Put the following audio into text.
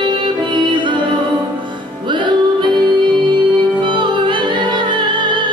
Below will be forever.